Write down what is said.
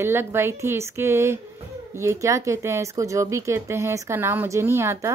लगवाई थी इसके, ये क्या कहते हैं इसको, जो भी कहते हैं इसका नाम मुझे नहीं आता।